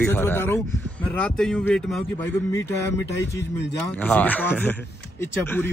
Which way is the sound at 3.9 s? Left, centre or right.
Centre.